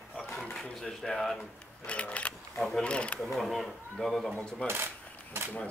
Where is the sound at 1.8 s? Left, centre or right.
Left.